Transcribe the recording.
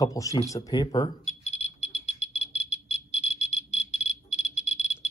Couple sheets of paper.